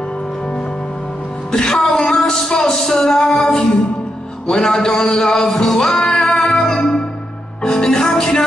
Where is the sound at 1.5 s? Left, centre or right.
Centre.